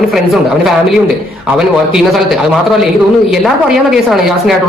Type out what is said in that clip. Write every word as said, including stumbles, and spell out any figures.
Friends ഉണ്ട്, അവന് family ഉണ്ട്, അവൻ വർക്ക് ചെയ്യുന്ന സ്ഥലത്ത്. അത് മാത്രമല്ല, എനിക്ക് തോന്നുന്നു എല്ലാവർക്കും അറിയാവുന്ന കേസാണ് ജാസ്മിനായിട്ടുള്ള.